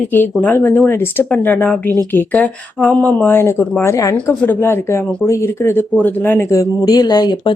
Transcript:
இருக்கே, குணால் வந்து உன்னை டிஸ்டர்ப் பண்றானா அப்படின்னு கேட்க, ஆமாம்மா எனக்கு ஒரு மாதிரி அன்கம்ஃபர்டபுளா இருக்கு, அவன் கூட இருக்கிறது போறதுலாம் எனக்கு முடியல, எப்ப.